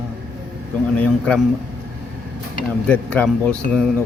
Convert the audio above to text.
Kung ano yung bread crumbles no.